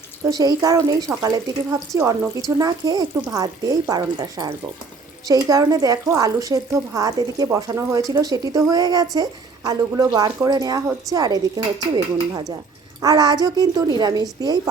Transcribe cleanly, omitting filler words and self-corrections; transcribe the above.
তো সেই কারণেই সকালের দিকে ভাবছি অন্য কিছু না খেয়ে একটু ভাত দিয়েই পারণটা সারবো। সেই কারণে দেখো আলু সেদ্ধ ভাত এদিকে বসানো হয়েছিল, সেটি তো হয়ে গেছে, আলুগুলো বার করে নেওয়া হচ্ছে, আর এদিকে হচ্ছে বেগুন ভাজা। আর আজও কিন্তু নিরামিষ দিয়েই।